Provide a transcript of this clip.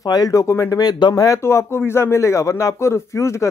File document में दम है तो आपको वीजा मिलेगा, वरना आपको रिफ्यूज कर।